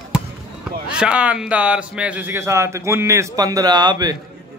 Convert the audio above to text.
शानदार स्मैश इसी के साथ 19-15। अब।